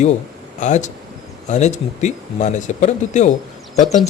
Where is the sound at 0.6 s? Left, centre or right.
Left.